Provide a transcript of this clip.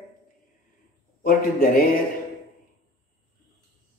ಹೊರಟಿದ್ದರೆ.